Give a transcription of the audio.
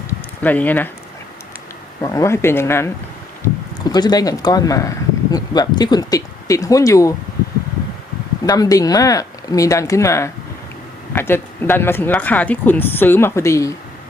อะไรอย่างเงี้ยนะ หวังว่าให้เป็นอย่างนั้น คุณก็จะได้เงินก้อนมา แบบที่คุณติดหุ้นอยู่ ดำดิ่งมาก มีดันขึ้นมา อาจจะดันมาถึงราคาที่คุณซื้อมาพอดี